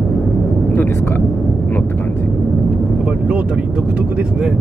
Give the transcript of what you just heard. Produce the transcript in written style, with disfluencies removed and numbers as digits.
どうですか、乗った感じ。やっぱりロータリー独特ですね。